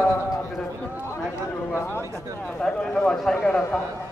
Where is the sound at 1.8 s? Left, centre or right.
Left.